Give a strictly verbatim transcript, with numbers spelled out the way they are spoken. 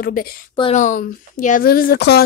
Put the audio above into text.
Little bit, but um, yeah, this is the closet.